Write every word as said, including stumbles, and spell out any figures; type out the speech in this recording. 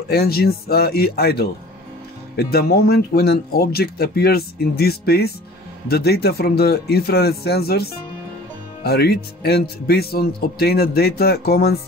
Engines are idle. At the moment when an object appears in this space, the data from the infrared sensors are read and based on obtained data, commands.